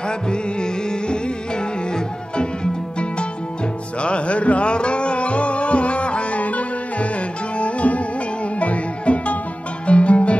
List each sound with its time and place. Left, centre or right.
0.3 s music: left
2.3 s music: left
6.4 s sitar: left
7.5 s music: left